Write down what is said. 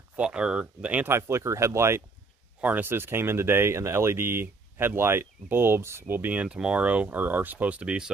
Or the anti-flicker headlight harnesses came in today, and the LED headlight bulbs will be in tomorrow, or are supposed to be.